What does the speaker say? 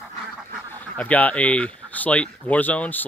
I've got a slight Warzone.